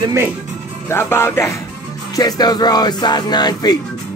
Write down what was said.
To me. I bow down. Chest those are always size 9 feet.